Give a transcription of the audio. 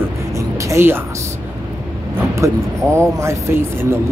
and chaos. I'm putting all my faith in the